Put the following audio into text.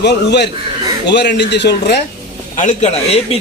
உவர் உவர் சொல்கிற அழுக்கணை ஏபி.